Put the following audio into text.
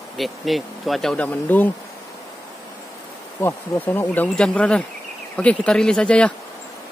Oke, nih cuaca udah mendung. Wah, sebelah sana udah hujan, brother. Oke, kita rilis aja ya.